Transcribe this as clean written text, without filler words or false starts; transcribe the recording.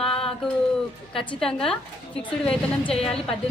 మాకు ఖచ్చితంగా ఫిక్స్డ్ వేతనం చేయాలి.